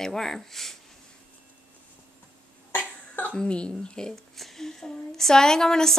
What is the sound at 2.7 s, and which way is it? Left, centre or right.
Cough, left.